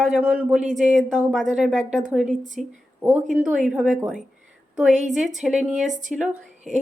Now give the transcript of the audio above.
যেমন বলি যে দাও বাজারের ব্যাগটা ধরে নিচ্ছি, ও কিন্তু এইভাবে করে। তো এই যে ছেলে নিয়ে এসেছিলো।